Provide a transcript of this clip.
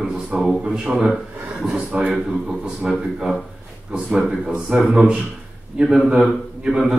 Zostało ukończone, pozostaje tylko kosmetyka z zewnątrz. Nie będę.